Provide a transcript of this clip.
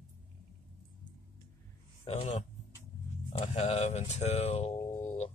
I don't know. I have until